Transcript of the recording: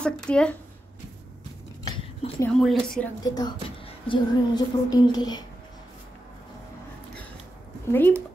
सकती है। अपनी अमूल लस्सी रख देता हूँ, जरूरी मुझे प्रोटीन के लिए। मेरी।